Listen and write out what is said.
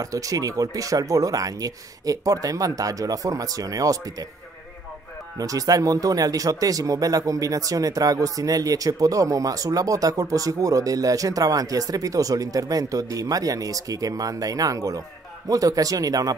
Bartoccini colpisce al volo Ragni e porta in vantaggio la formazione ospite. Non ci sta il Montone al 18°, bella combinazione tra Agostinelli e Ceppodomo, ma sulla botta a colpo sicuro del centravanti è strepitoso l'intervento di Marianeschi che manda in angolo. Molte occasioni da una